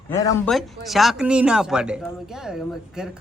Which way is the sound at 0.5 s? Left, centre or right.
Centre.